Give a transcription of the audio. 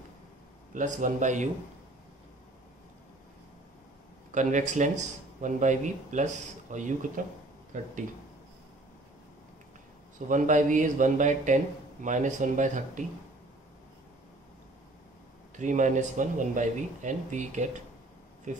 Plus 1 by u, convex lens 1 by v plus और u कितना 30. So 1 by v is 1 by 10 minus 1 by 30, 3 minus 1, 1 by v, and we get.